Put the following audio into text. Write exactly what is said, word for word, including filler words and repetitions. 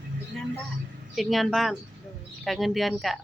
เฮ็ดงานบ้าน เฮ็ดงานบ้าน โดย ก็เงินเดือนก็